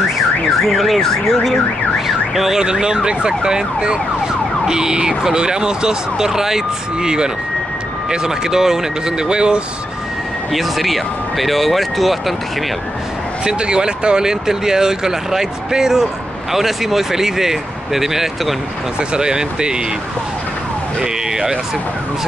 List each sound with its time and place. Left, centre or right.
0.7 s speech: centre
2.0 s speech: centre
2.6 s ambulance: centre
4.6 s speech: centre
10.5 s speech: centre
13.5 s speech: right
18.9 s ambulance: centre
21.0 s speech: centre